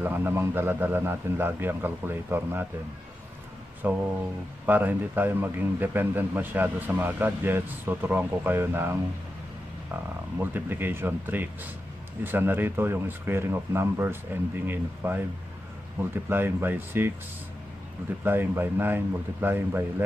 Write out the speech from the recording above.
Kailangan namang dala-dala natin lagi ang calculator natin. So, para hindi tayo maging dependent masyado sa mga gadgets, tuturuan ko kayo ng multiplication tricks. Isa na rito yung squaring of numbers ending in 5, multiplying by 6, multiplying by 9, multiplying by 11.